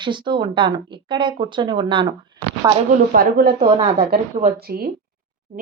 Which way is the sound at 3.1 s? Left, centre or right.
Right.